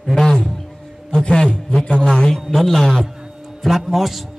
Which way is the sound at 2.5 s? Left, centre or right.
Centre.